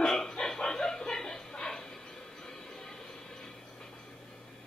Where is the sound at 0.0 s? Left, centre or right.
Centre.